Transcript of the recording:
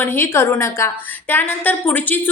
ही करू नका. त्यानंतर पुढची चूक.